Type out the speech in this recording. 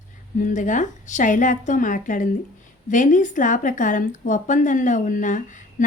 ముందుగా షైలాక్తో మాట్లాడింది. వెనిస్ లా ప్రకారం ఒప్పందంలో ఉన్న